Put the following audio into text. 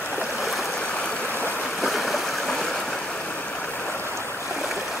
(no speech)